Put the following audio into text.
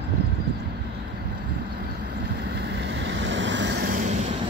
(no speech)